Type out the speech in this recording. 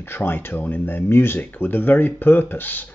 tritone in their music with the very purpose